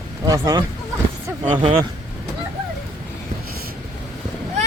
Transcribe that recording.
Ага.